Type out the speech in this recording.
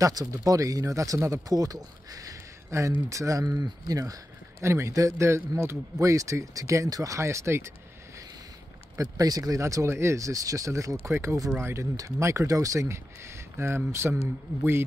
That's of the body, you know, that's another portal. And, you know, anyway, there are multiple ways to get into a higher state. But basically that's all it is. It's just a little quick override and microdosing some weed.